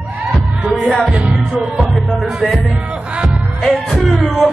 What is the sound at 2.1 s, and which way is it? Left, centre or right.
Music, centre.